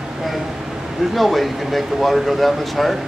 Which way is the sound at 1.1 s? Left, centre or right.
Centre.